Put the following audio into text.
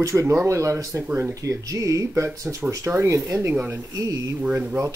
Which would normally let us think we're in the key of G, but since we're starting and ending on an E, we're in the relative